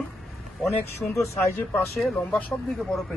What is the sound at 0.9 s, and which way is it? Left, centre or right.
Speech, left.